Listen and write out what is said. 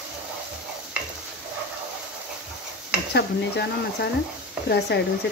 अच्छा भुने जाना मसाला, पूरा साइडों से।